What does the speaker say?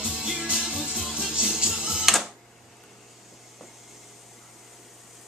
You never thought that you could.